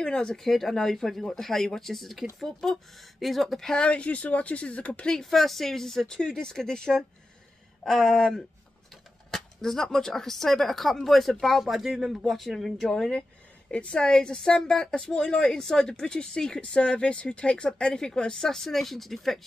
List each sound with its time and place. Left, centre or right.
0.0 s speech: centre
3.2 s a sound: centre
3.7 s speech: left
5.2 s speech: centre
6.9 s speech: centre
7.8 s a sound: centre
9.3 s speech: centre
11.4 s speech: centre
12.3 s a sound: centre
12.8 s speech: centre
13.7 s speech: left; by 19.4 s centre